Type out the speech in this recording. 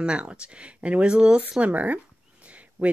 Out. And it was a little slimmer, which